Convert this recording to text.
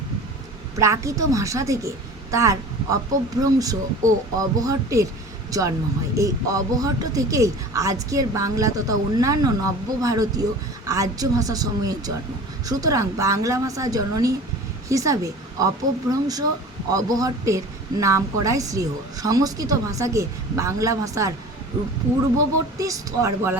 প্রাকৃত ভাষা থেকে তার অপভ্রংশ ও অবহট্টের জন্ম হয়। এই অবহট্ট থেকেই আজকের বাংলা তথা অন্যান্য নব্য ভারতীয় আর্য ভাষাসমূহের জন্ম। সুতরাং বাংলা ভাষার জননী হিসাবে অপভ্রংশ অবহট্টের নাম করাই শ্রেয়। সংস্কৃত ভাষাকে বাংলা ভাষার পূর্ববর্তী স্তর বলা।